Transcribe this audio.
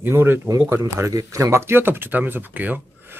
이 노래 원곡과 좀 다르게 그냥 막 띄었다 붙였다 하면서 볼게요.